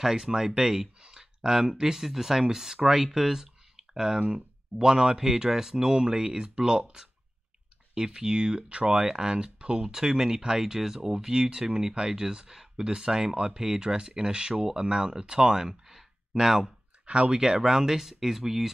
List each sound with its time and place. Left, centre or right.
0.0 s speech: centre
7.9 s speech: right
9.8 s speech: centre
17.0 s speech: right
17.3 s speech: right